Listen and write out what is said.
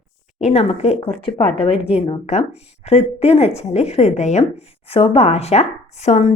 ഇനി നമുക്ക് കുറച്ച് പദപരിചയം നോക്കാം. ഹൃത്ത് എന്ന് വെച്ചാൽ ഹൃദയം, സ്വഭാഷ സ്വന്തം.